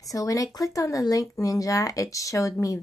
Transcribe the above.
So when I clicked on the LinkNinja, it showed me